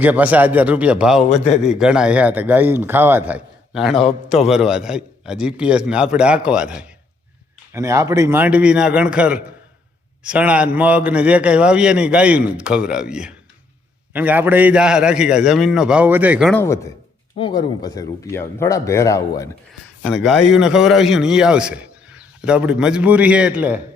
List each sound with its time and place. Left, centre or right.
0.0 s a man's voice: centre
1.3 s a man's voice: left
1.7 s a man's voice: centre
16.6 s speech: centre
20.1 s a man's voice: centre